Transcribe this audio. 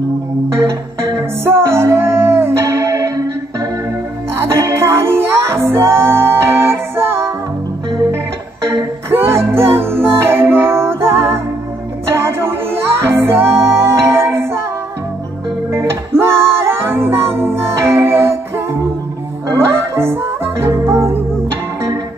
Sore, adikani asasa, 그때 말보다 다정이 asasa, marang nangalekan wakasana.